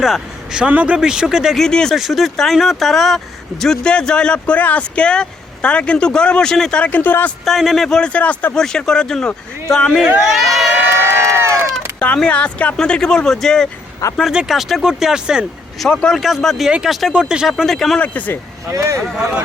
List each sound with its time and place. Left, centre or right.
0.0 s speech: centre
0.7 s a man's voice: right
0.9 s speech: centre
1.5 s speech: centre
2.0 s speech: centre; by 7.3 s left
7.4 s speech: centre; by 8.5 s left
8.5 s speech: centre
10.9 s crowd: right
11.9 s speech: centre
14.0 s speech: left
14.3 s speech: centre
15.8 s speech: centre
18.0 s speech: left
18.7 s speech: right